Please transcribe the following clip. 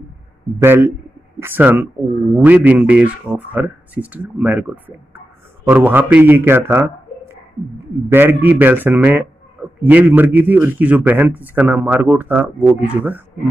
Belsen within days of her sister Margot Frank. और वहां पे ये क्या था, बेर्गी बेल्सन में ये भी मर गई थी और इसकी जो बहन थी जिसका नाम मार्गोट था वो भी जो है।